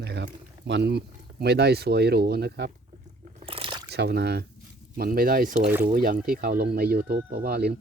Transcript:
นะครับ มันไม่ได้สวยหรูนะครับ ชาวนา มันไม่ได้สวยหรูอย่างที่เขาลงใน YouTube เพราะว่าเลี้ยง